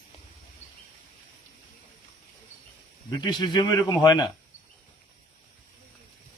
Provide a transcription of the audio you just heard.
British রিজিমে এরকম হয় না।